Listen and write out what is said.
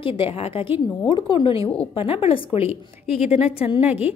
ಹಾಗಾಗಿ ನೋಡಿಕೊಂಡು ನೀವು ಉಪ್ಪನ್ನು ಬಳಸ್ಕೊಳ್ಳಿ. ಈಗ ಇದನ್ನು ಚೆನ್ನಾಗಿ